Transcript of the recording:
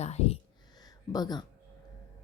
आहे. बघा.